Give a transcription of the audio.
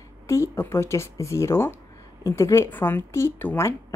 T approaches 0, integrate from t to 1.